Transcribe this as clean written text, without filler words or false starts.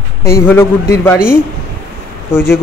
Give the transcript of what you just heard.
এই হলো গুড্ডির বাড়ি। ওই যে।